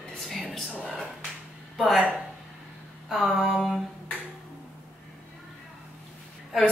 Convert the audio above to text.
This fan is so loud. But I was